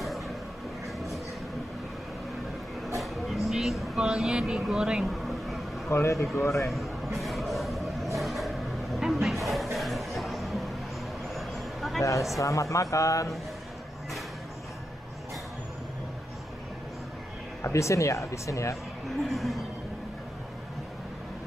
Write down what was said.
Ini kolnya digoreng. Kolnya digoreng. Tempe. Ya, selamat makan. Habisin ya, habisin ya.